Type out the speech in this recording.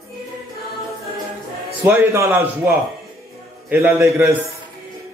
Soyez dans la joie et l'allégresse.